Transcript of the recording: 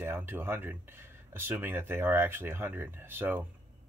Down to 100, assuming that they are actually 100. So.